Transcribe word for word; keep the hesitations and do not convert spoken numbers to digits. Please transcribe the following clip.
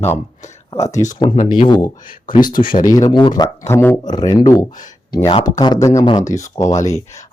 అలా తీసుకుంటున్న నీవు క్రీస్తు శరీరము రక్తము రెండు జ్ఞాపకార్థంగా మనం తీసుకోవాలి.